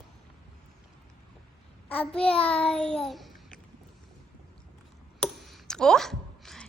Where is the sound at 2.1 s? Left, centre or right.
Centre.